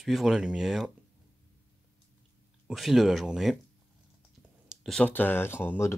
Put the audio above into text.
Suivre la lumière au fil de la journée, de sorte à être en mode